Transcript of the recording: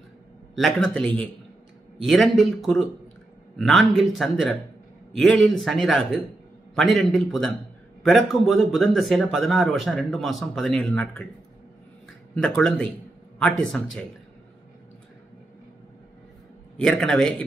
லக்னத்திலேயே, 2இல் குரு, 4இல் சந்திரன், 7இல் சனிராகு, 12இல் புதன். பிறக்கும்போது புதன் தசையில 16 வருஷம் 2 மாசம் 17 நாட்கள். இந்த குழந்தை ஆட்டிசம் சைல்டு. ஏற்கனவே.